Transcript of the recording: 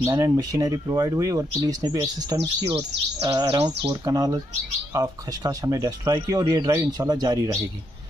Man and machinery provide हुई और police ने भी असिस्टेंस की और अराउंड 4 कनाल ऑफ खशखाश हमने डिस्ट्रॉय की और ये ड्राइव इंशाल्लाह जारी रहेगी।